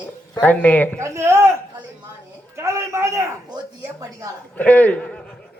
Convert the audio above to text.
கண்ணே. கண்ணு. கலைமானே. கலை மானே. போத்தியே படிகாலம். ஏய்.